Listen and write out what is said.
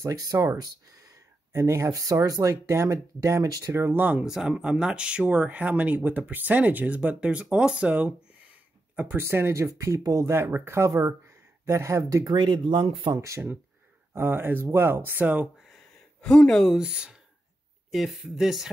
Like SARS, and they have SARS-like damage to their lungs. I'm not sure how many, what the percentage is, but there's also a percentage of people that recover that have degraded lung function as well. So who knows if this